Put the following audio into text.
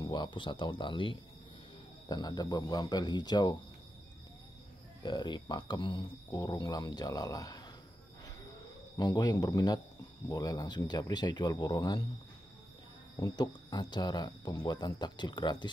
Bambu apus atau tali, dan ada bambu ampel hijau dari Pakem Kurung Lam Jalalah. Monggo yang berminat boleh langsung japri, saya jual borongan untuk acara pembuatan takjil gratis.